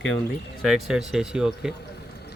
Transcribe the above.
ఉంది. Right side చేసి okay.